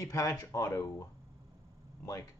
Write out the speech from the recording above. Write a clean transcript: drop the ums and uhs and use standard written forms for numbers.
Patch auto, Mike